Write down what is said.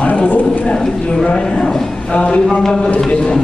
Well, what would you have to do right now? We hung up with the